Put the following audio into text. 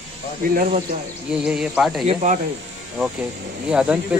ये नर बच्चा है। ये पार्ट है, ये पार्ट है। ओके, ये अदंत पे।